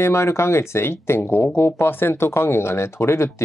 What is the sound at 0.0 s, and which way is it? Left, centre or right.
Speech, left.